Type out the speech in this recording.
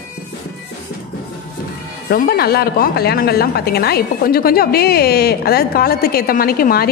ரொம்ப நல்லாயிருக்கும் கல்யாணங்கள்லாம் பார்த்திங்கன்னா. இப்போ கொஞ்சம் கொஞ்சம் அப்படியே, அதாவது காலத்துக்கு ஏற்ற மாதிரிக்கு மாறி.